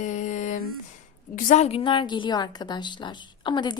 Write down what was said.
Güzel günler geliyor arkadaşlar. Ama dediğim